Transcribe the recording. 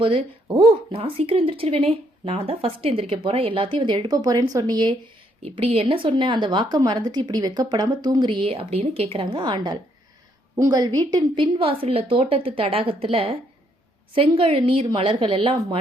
போது, ஓ நான் சீக்கிரம் எந்திரிச்சிருவேனே, நான் தான் ஃபர்ஸ்ட் எந்திரிக்க போறேன், எல்லாத்தையும் வந்து எழுப்ப போறேன்னு சொன்னியே, இப்படி என்ன சொன்ன, அந்த வாக்கை மறந்துட்டு இப்படி வெக்கப்படாம தூங்குறியே அப்படின்னு கேட்குறாங்க ஆண்டாள். உங்கள் வீட்டின் பின் வாசல்ல தோட்டத்து தடாகத்துல செங்கழு நீர் மலர்கள் எல்லாம்.